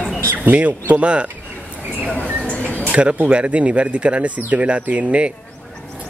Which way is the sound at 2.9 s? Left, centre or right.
Right.